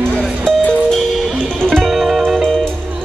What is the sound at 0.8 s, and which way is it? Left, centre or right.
Music, centre.